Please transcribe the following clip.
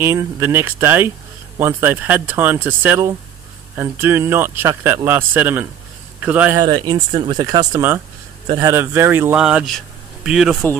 In the next day once they've had time to settle, and do not chuck that last sediment, because I had an instant with a customer that had a very large, beautiful